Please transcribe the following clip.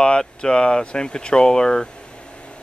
Same controller.